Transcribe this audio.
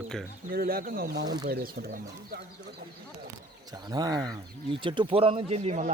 నీళ్ళు లేక ఇంకా మామూలు పైరు వేసుకుంటున్నాము. చాలా ఈ చెట్టు పూర్వం నుంచి ఉంది మళ్ళీ.